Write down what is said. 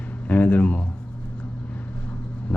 얘네들은 뭐.